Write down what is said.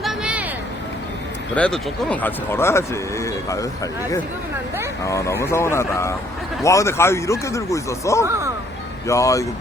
그래도 조금은 같이 걸어야지. 가요, 이게. 지금은 안 돼? 어, 너무 서운하다. 와, 근데 가요 이렇게 들고 있었어? 어. 야, 이거.